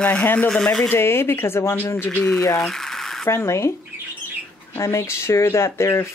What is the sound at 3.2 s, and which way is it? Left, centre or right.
Speech, left.